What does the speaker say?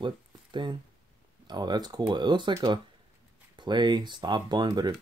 Flip thing. Oh, that's cool. It looks like a play stop button, but it